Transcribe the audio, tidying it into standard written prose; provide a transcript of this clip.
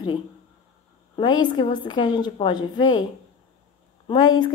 Não é isso que a gente pode ver? Não é isso que